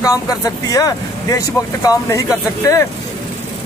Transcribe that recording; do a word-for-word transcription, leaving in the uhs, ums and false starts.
काम कर सकती है, देशभक्त काम नहीं कर सकते।